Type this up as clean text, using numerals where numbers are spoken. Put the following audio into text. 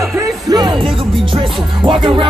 Nigga be dressing, walking around.